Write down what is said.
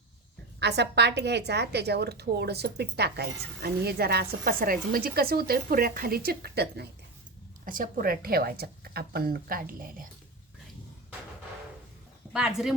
असा पाट घ्यायचा, त्याच्यावर थोडंसं पीठ टाकायचं आणि हे जरा असं पसरायचं, म्हणजे कसं होतंय, पुऱ्या खाली चिकटत नाहीत. अशा पुऱ्या ठेवायच्या आपण काढलेल्या बाजरी.